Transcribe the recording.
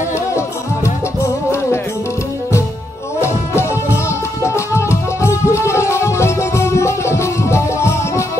আমি কি করে?